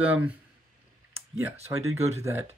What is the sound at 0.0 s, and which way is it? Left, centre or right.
Speech, centre.